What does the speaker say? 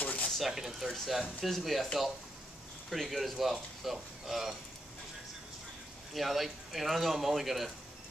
Towards the second and third set. Physically, I felt pretty good as well. So, yeah, like, and I know I'm only gonna